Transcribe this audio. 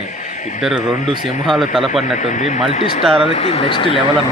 ఇద్దరు రెండు సింహాలు తలపడినట్టుంది. Multi స్టారర్కి next level.